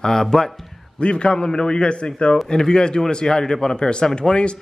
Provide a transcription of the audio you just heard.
But leave a comment, let me know what you guys think though. And if you guys do want to see Hydrodip on a pair of 720s,